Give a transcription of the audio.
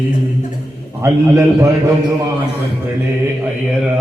அல்லல் படும் மாந்தர்களே அயரா.